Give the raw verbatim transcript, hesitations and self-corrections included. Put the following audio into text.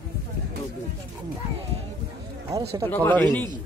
ଆରେ ସେଟା କଲର୍ ହେଇନି।